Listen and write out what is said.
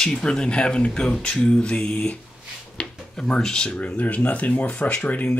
Cheaper than having to go to the emergency room. There's nothing more frustrating.